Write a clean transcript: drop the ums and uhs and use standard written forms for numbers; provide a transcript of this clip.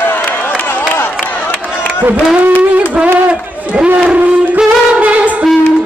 Te doy mi voz en los rincones.